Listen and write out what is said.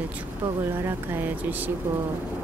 축복을 허락하여 주시고.